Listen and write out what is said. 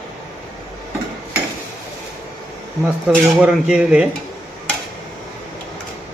मस्त वरण केलेलं आहे.